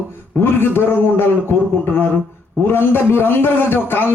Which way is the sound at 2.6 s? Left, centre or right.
Left.